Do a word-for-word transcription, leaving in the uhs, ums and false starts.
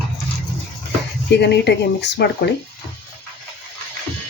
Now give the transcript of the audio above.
ಈಗ ನೀಟಾಗಿ ಮಿಕ್ಸ್ ಮಾಡ್ಕೊಳ್ಳಿ.